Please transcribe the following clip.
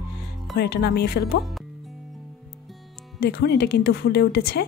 এখন এটা নামিয়ে ফেলবো। দেখুন এটা কিন্তু ফুলে উঠেছে।